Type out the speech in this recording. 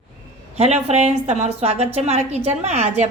Hello friends, તમારું સ્વાગત છે મારા કિચનમાં. આજે.